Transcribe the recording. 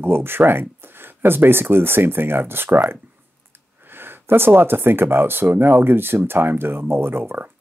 Globe shrank. That's basically the same thing I've described. That's a lot to think about, so now I'll give you some time to mull it over.